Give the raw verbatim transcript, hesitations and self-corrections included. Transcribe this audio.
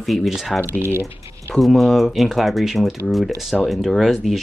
Feet, we just have the Puma in collaboration with Rhude Cell Enduras. These